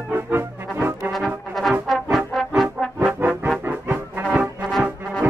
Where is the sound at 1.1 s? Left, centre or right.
Centre.